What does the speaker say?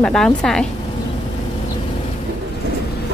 មួយដើមសាយ។